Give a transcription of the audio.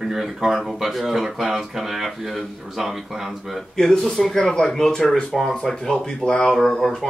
When you're in the carnival, bunch of killer clowns coming after you, or zombie clowns, but... Yeah, this was some kind of like military response, like to help people out or respond.